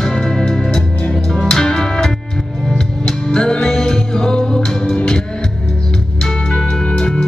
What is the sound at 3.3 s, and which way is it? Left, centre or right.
Music, centre.